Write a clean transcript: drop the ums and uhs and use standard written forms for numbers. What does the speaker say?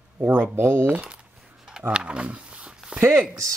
Or a bowl. Pigs!